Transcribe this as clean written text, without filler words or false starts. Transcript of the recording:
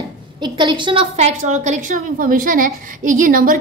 एक collection of facts और collection of information है ये नंबर।